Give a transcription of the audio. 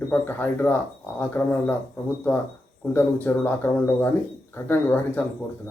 ఇటుపక్క హైడ్రా ఆక్రమణల, ప్రభుత్వ కుంటలు చెరువుల ఆక్రమణలో కానీ కఠినంగా వ్యవహరించాలని కోరుతున్నాను.